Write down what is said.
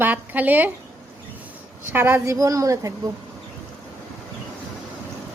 ভাত খালে সারা জীবন মনে থাকবো।